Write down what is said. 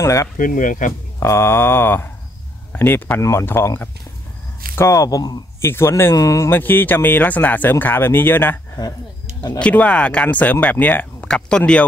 เหรอครับ พื้นเมืองครับ อ๋อ อันนี้พันธุ์หมอนทองครับ ก็ผมอีกสวนหนึ่งเมื่อกี้จะมีลักษณะเสริมขาแบบนี้เยอะนะ คิดว่าการเสริมแบบนี้กับต้นเดียว